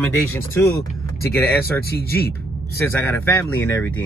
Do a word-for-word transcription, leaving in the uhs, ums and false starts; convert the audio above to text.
Recommendations too to get an S R T Jeep since I got a family and everything.